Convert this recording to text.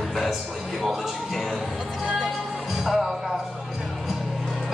Best, like give all that you can. Oh gosh.